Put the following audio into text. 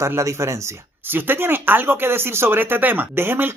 La diferencia. Si usted tiene algo que decir sobre este tema, déjeme el